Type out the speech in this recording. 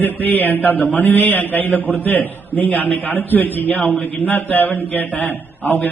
என்கிட்ட அந்த மனுவே என் கையில கொடுத்து நீங்க அன்னைக்கு அனுப்பிச்சு வச்சீங்க, அவங்களுக்கு என்ன தேவைன்னு கேட்டேன், அவங்க.